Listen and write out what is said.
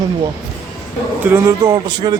പോവാം. തിരുവനന്തപുരത്ത് ഓട്ടോറിക്ഷക്കാർ.